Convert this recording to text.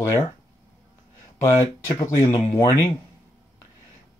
There. But typically in the morning,